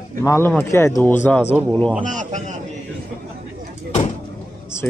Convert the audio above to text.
Маълума ки ай 12 000 боло.